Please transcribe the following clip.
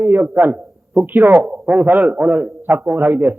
역간 9km 공사를 오늘 착공을 하게 되었습니다.